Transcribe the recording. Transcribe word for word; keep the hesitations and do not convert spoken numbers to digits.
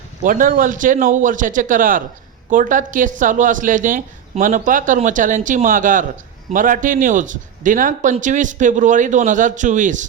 वंडरवर्ल्डचे नऊ वर्षाचे करार, कोर्टात केस चालू असल्याने मनपा कर्मचाऱ्यांची माघार. मराठी न्यूज, दिनांक पंचवीस फेब्रुवारी दोन हजार चोवीस.